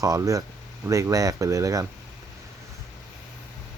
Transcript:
ขอเลือกเลขแรกไปเลยแล้วกัน